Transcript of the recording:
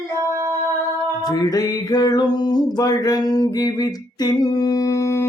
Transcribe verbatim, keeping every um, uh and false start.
விடைகளும் வழங்கி வித்தின்.